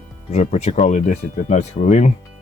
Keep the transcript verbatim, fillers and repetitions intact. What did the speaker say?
Вже почекали десять-п'ятнадцять хвилин.